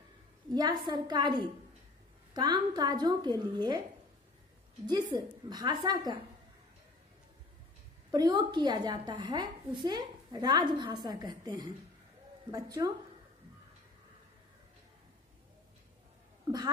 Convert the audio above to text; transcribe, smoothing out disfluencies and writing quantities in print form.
या सरकारी कामकाजों के लिए जिस भाषा का प्रयोग किया जाता है उसे राजभाषा कहते हैं। बच्चों,